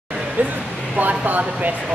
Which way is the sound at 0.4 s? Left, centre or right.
Right.